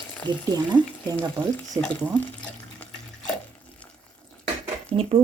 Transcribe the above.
கெட்டியான தேங்காய் பால் சேர்த்துக்குவோம். இனிப்பு.